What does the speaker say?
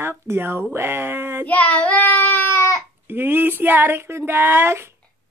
Jawel. Jawel. Wie is jarig vandaag?